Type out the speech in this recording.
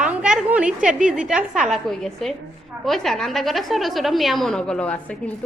অঙ্কার গুণ ইচ্ছা ডিজিটাল চালাক হয়ে গেছে। ওই চান আন্দা করে ছোট ছোট মিয়া মনগুলো আছে কিন্তু।